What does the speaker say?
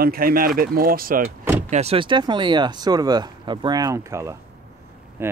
Came out a bit more, so yeah, so it's definitely a sort of a brown color.